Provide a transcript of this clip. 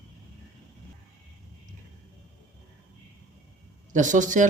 The social